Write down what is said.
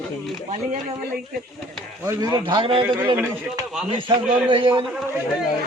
পালিয়ে যাবে বলে। ওই ভিতরে ঢাকনা এটা দিলে নিঃশ্বাস বন্ধ হয়ে যাবে না।